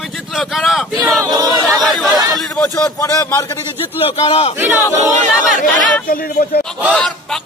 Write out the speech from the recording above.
জিতলো কারা? 40 বছর পরে মার্কেটে জিতলো কারা? 40 বছর।